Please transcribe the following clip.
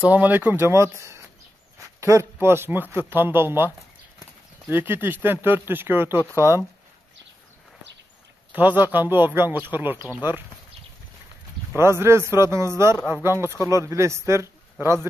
Ассалам алейкум, жамаат. Төрт баш мыкты тандалма. Эки тиштен төрт тишке өтүп аткан таза кандуу афган кочкорлор, туугандар. Разрез сурадыңыздар, афган кочкорлорду билесиздер. Разрез.